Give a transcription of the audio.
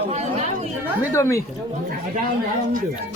Mi do mi.